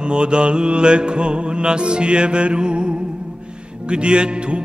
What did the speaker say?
Daleko na sjeveru, gdje tu.